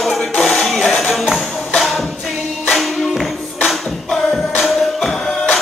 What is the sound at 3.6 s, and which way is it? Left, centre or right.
Singing, centre.